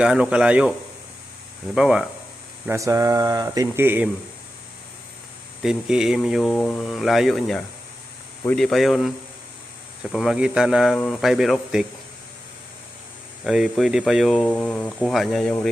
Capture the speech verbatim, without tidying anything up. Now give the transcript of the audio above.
Gaano kalayo. Halimbawa, nasa ten kilometers. ten kilometers yung layo niya. Pwede pa yon sa pamagitan ng fiber optic ay pwede pa yung kuha niya yung.